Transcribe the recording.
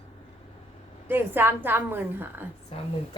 เต็งสาม 35,000 39,000